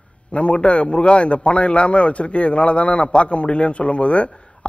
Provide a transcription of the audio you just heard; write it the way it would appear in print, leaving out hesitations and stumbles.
நம்மக்கிட்ட முருகா இந்த பணம் இல்லாமல் வச்சுருக்கேன், இதனால தானே நான் பார்க்க முடியலன்னு சொல்லும்போது.